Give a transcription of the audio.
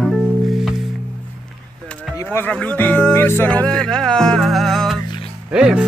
I pozdrav ljudi, Mirsad ovde. Ej.